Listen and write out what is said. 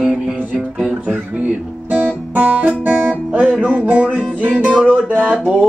Music.